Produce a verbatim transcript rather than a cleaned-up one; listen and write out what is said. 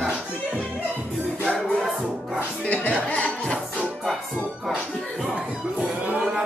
Baby girl, we are soca, soca, soca.